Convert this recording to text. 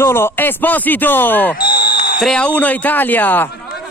Solo Esposito, 3-1 Italia.